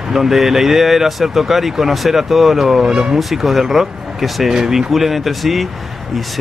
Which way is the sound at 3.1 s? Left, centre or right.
Centre.